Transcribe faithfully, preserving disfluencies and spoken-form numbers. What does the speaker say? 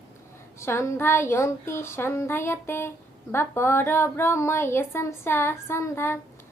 সন্ধ্যায়ন্তি সন্ধ্যায়তে বা পরব্রহ্ম ইয়সং সা সন্ধ্যা।